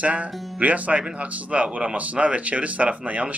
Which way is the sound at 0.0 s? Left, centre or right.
Right.